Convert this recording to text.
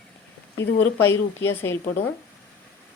இது ஒரு பயிரூக்கியாக செயல்படும்.